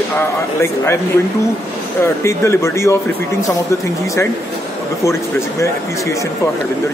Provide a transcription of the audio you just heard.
Like I am going to take the liberty of repeating some of the things he said before expressing my appreciation for Harvinder